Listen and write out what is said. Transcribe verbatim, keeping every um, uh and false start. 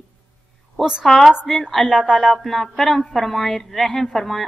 उस ख़ास दिन अल्लाह ताला अपना करम फरमाए, रहम फरमाए।